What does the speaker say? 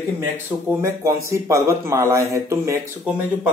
कि मैक्सिको में कौन सी पर्वतमालाएं हैं? तो मैक्सिको में जो